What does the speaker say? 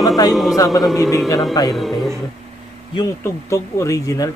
Naman tayo usapan ng bibigay ka ng pirated. Yung tugtog original.